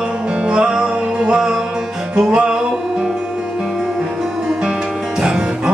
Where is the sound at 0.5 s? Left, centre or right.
Centre.